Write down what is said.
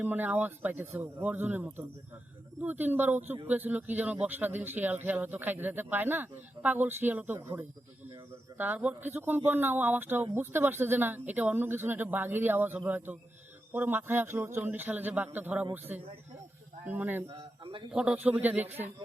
মানে আওয়াজ পাইতেছে ও গর্জনের মতন। 2-3 বার ও চুপ করেছিল, কি যেন বর্ষার দিন শিয়াল টিয়াল হয়তো খাইতে টাইতে পায় না, পাগল শিয়ালও তো ঘোরে। তারপর কিছুক্ষণ পর না ও আওয়াজটা বুঝতে পারছে যে না, এটা অন্য কিছু না, এটা বাঘেরই আওয়াজ হবে হয়তো। পরে মাথায় আসলো চণ্ডীশালে যে বাঘটা ধরা পড়ছে, মানে ফটো ছবিটা দেখছে।